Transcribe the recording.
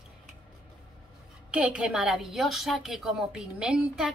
Qué maravillosa, que como pigmenta.